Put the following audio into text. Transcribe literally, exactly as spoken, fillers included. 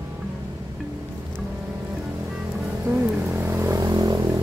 Hmm.